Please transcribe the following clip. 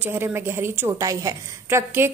चेहरे में गहरी चोट आई है। ट्रक के